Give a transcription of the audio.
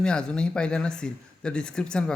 तुम्ही अजूनही पाहिल्या नसतील तर डिस्क्रिप्शन.